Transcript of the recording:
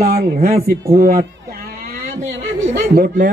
ลัง 50 ขวด จ้า แม่มาพี่มา หมดแล้ว